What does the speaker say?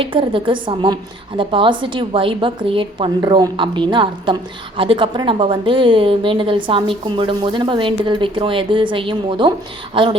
குறைக்கிறதுக்கு சமம். அந்த பாசிட்டிவ் வைப்பை க்ரியேட் பண்ணுறோம் அப்படின்னு அர்த்தம். அதுக்கப்புறம் நம்ம வந்து வேண்டுதல் சாமி கும்பிடும் போது நம்ம வேண்டுதல் வைக்கிறோம், எது செய்யும் போதும் அதனுடைய.